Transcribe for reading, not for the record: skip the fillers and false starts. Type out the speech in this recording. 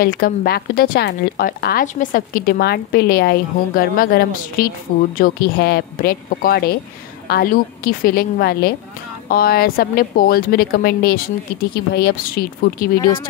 Welcome back to the channel. और आज मैं सबकी डिमांड पे ले आई हूँ गर्मा गर्म स्ट्रीट फूड, जो कि है ब्रेड पकौड़े आलू की फिलिंग वाले। और सबने पोल्स में रिकमेंडेशन की थी कि भाई अब स्ट्रीट फूड की वीडियोस।